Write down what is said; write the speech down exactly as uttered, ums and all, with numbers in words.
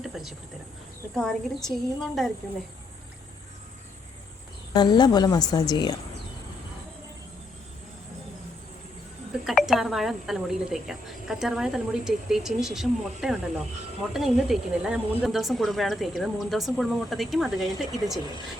പരിചയപ്പെടുത്തരാം. ഇതൊക്കെ ആരെങ്കിലും ചെയ്യുന്നുണ്ടായിരിക്കും അല്ലേ? നല്ലപോലെ മസാജ് ചെയ്യുക. ഇത് കറ്റാർവാഴ തലമുടിയിൽ തേക്കാം. കറ്റാർവാഴ തലമുടി തേച്ചതിന് ശേഷം മുട്ടയുണ്ടല്ലോ, മുട്ട ഞാൻ ഇന്ന് തേക്കുന്നില്ല. ഞാൻ മൂന്ന് ദിവസം കൂടുമ്പോഴാണ് തേക്കുന്നത്. മൂന്ന് ദിവസം കൂടുമ്പോൾ മുട്ട തേക്കും. അത് കഴിഞ്ഞിട്ട് ഇത് ചെയ്യും.